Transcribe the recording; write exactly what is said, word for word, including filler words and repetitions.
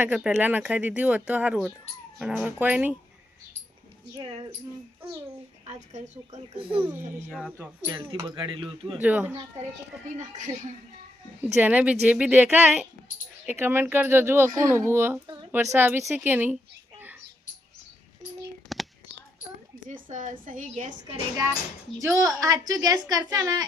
કે પહેલાં નખાઈ દીધી હોત તો સારું હતું, પણ હવે કોઈ નહીં. આજ કરીશું, કલ કરીશું. આ તો પહેલથી બગાડેલું હતું. જો. ના કરે તો કભી ના કરે. જેને બી જે બી દેખાય એ કમેન્ટ કરજો. જુઓ કોણ ઊભું હો. વર્ષા આવી છે કે નહીં? જે સ- સહી ગેસ કરેગા, જો સાચું ગેસ કરશે ને.